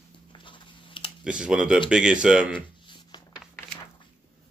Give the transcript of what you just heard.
This is one of the biggest.